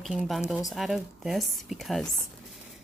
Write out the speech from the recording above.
Making bundles out of this because